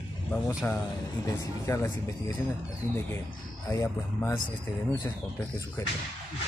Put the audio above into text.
Vamos a intensificar las investigaciones a fin de que haya pues más denuncias contra este sujeto.